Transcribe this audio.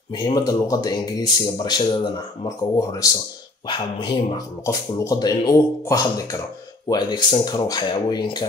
Muhiimadda luuqadda Ingiriisiga barashadeedana, marka ugu horeyso waxaa muhiim ah qofku luuqadda in uu ku hadli karo, uu adeegsan karo waxyaabooyinka.